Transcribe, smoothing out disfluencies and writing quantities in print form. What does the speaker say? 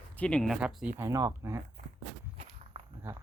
ที่หนึ่งนะครับ สีภายนอกนะฮะ นะครับ